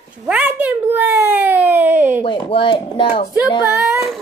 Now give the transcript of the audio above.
Dragon Blade! Wait, what? No. Super! No.